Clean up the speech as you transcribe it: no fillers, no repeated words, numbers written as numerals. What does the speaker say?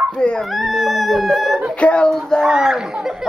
Beer minions, kill them!